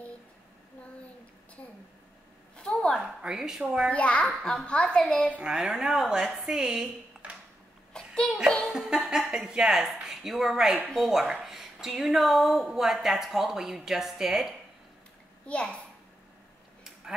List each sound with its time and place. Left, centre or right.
2.5 s a sound: centre
3.0 s a sound: centre
3.6 s speech: centre
3.9 s a woman's voice: centre
5.4 s speech: centre
7.9 s a sound: centre
8.6 s music: centre
9.3 s a woman's voice: centre
15.4 s a woman's voice: centre